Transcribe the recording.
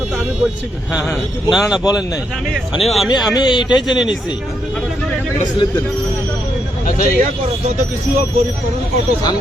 আমি বলছি। হ্যাঁ হ্যাঁ, না না, বলেন নাই। মানে আমি আমি এইটাই জেনে নিছি। আচ্ছা। যত কিছু হোক, গরিব মানুষ অটো।